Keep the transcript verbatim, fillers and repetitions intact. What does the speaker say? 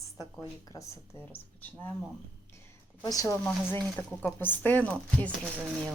З такої красоти розпочнемо. Побачила в магазині таку капустину і зрозуміла.